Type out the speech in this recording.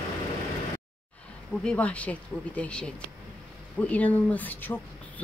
Bu bir vahşet, bu bir dehşet. Bu inanılması çok